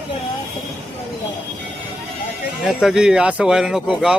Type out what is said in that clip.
नेताजी, असं व्हायला नको गाव.